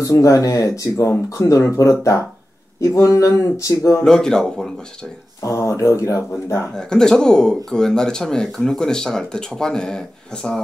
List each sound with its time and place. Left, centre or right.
0.0 s speech: left
4.0 s speech: centre
5.4 s speech: left
6.7 s speech: centre